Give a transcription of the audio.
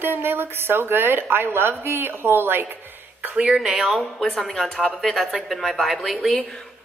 Them, they look so good. I love the whole like clear nail with something on top of it. That's like been my vibe lately.